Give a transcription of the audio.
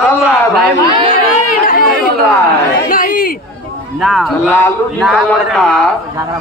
रहा है भाई? नहीं। ना। लालू जी का लड़का।